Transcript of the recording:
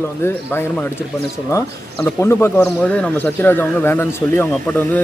வந்து பயங்கரமாக நடிச்சிருப்பாருன்னு சொல்லலாம். அந்த பொண்ணு பார்க்க வரும்போது நம்ம சத்யராஜ் அவங்க வேண்டாம்னு சொல்லி அவங்க அப்பாட்ட வந்து.